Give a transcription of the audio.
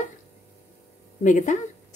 మిగతా.